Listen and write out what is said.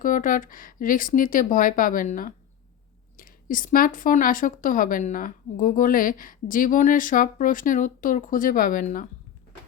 করার রিস্ক নিতে ভয় পাবেন না। স্মার্টফোন আসক্ত হবেন না। গুগলে জীবনের সব প্রশ্নের উত্তর খুঁজে পাবেন না।